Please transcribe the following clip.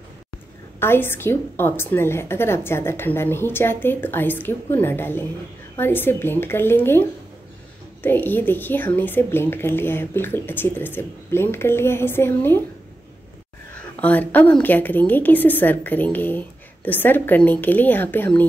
Ice cube optional है, अगर आप ज़्यादा ठंडा नहीं चाहते तो आइस क्यूब को ना डालें। और इसे ब्लेंड कर लेंगे। तो ये देखिए हमने इसे ब्लेंड कर लिया है, बिल्कुल अच्छी तरह से ब्लेंड कर लिया है इसे हमने। और अब हम क्या करेंगे कि इसे सर्व करेंगे। तो सर्व करने के लिए यहाँ पे हमने